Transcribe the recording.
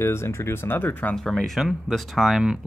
Is introduce another transformation. This time